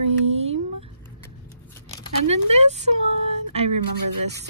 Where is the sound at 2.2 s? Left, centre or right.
Centre.